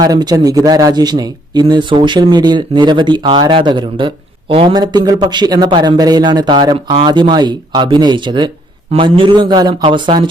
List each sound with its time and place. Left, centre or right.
0.0 s speech: centre